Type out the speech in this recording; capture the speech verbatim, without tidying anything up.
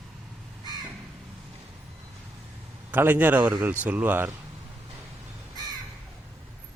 கலைஞர் அவர்கள் சொல்வார்.